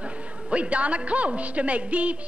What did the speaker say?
We don a cloche to make deep